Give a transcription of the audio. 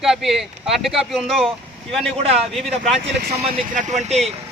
Hard copy ఉందో ఇవన్నీ కూడా వివిధ బ్రాంచీలకు సంబంధించినటువంటి.